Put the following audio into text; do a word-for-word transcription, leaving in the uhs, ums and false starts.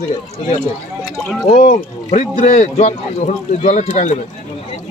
ও হরিদ্রে জল, জলের ঠিকানা নেবে।